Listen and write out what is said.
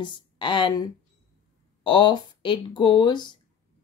And off it goes.